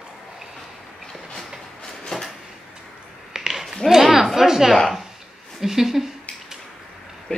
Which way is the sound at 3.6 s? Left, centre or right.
Centre.